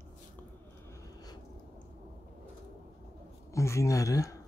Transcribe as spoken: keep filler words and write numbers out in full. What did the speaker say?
Winery.